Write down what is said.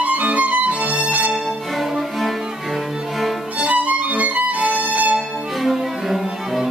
(no speech)